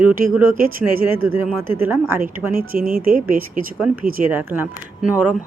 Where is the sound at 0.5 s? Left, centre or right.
Right.